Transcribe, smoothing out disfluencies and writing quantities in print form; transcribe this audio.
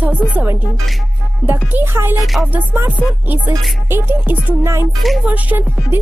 2017. The key highlight of the smartphone is its 18:9 full version.